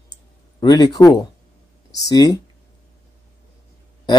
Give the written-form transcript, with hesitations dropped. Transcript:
Really cool. See?